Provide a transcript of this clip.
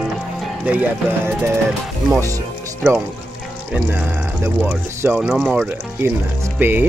They have the most strong in the world. So no more in Spain.